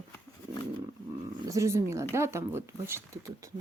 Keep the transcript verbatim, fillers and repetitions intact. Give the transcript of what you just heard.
М, Зрозуміло, да? Там, от, бачите, тут.